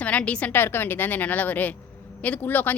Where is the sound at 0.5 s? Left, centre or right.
Left.